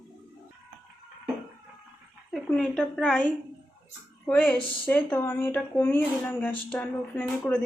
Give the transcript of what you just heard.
দেখুন এটা প্রায় হয়ে এসছে, তো আমি এটা কমিয়ে দিলাম, গ্যাসটা লো ফ্লেমে করে দিলাম।